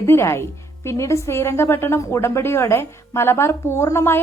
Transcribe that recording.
എതിരായി. പിന്നീട് ശ്രീരംഗപട്ടണം ഉടമ്പടിയോടെ മലബാർ പൂർണ്ണമായും